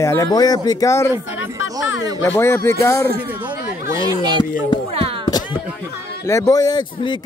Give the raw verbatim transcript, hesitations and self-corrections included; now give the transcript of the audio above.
Les voy a explicar. Les voy a explicar. Les voy a explicar.